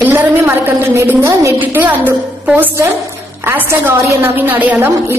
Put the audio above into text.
எல்லாருமே மரக்கன்று நெடுங்க. நெட்டுட்டு அந்த போஸ்டர் #ஆரியனாவின் அடையாளம்.